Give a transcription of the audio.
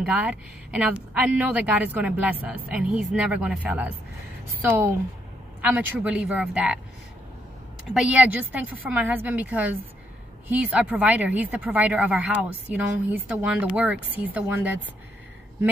God, and I know that God is going to bless us and he's never going to fail us. So I'm a true believer of that. But yeah, just thankful for my husband because he's our provider. He's the provider of our house. You know, he's the one that works. He's the one that's